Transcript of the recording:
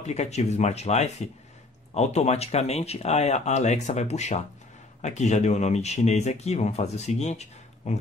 Aplicativo Smart Life, automaticamente a Alexa vai puxar. Aqui já deu o nome de chinês aqui, vamos fazer o seguinte, vamos